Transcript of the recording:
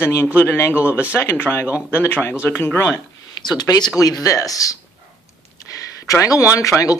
And the included angle of a second triangle, then the triangles are congruent. So it's basically this. Triangle 1, triangle